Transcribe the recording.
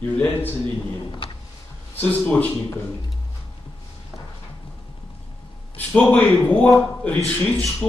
Является линейным. С источниками. Чтобы его решить, что